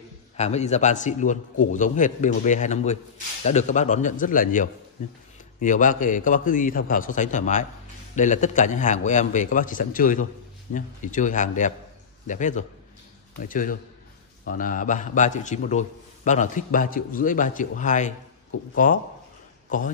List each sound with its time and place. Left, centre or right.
0.4 s a man's voice: left